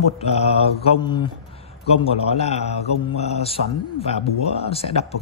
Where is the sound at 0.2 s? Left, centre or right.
Centre.